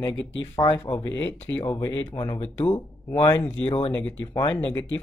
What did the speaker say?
Negative 5 over 8, 3 over 8, 1 over 2, 1, 0, negative 1, negative.